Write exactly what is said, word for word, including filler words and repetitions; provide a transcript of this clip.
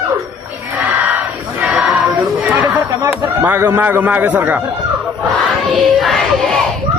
माग माग माग सरका.